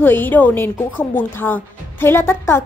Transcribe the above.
Thừa ý đồ nên cũng không buông tha. Thế là tất cả.